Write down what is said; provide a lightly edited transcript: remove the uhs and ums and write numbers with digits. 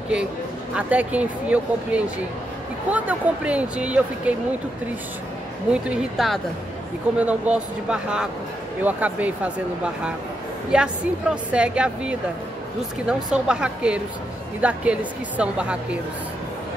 Até que enfim eu compreendi. E quando eu compreendi, eu fiquei muito triste, muito irritada. E como eu não gosto de barraco, eu acabei fazendo barraco. E assim prossegue a vida dos que não são barraqueiros e daqueles que são barraqueiros.